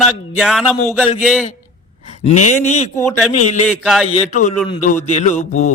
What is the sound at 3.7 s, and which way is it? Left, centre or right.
Speech, centre.